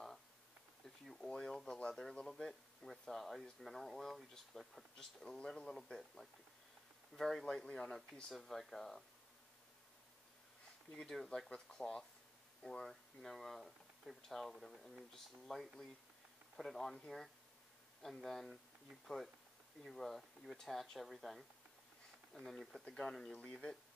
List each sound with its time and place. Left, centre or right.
1.1 s speech: centre
11.0 s speech: centre
22.8 s speech: centre